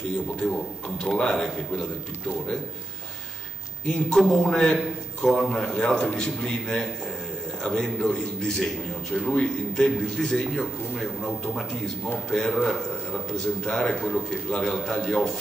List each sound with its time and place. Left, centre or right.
1.0 s a man's voice: centre
3.8 s a man's voice: centre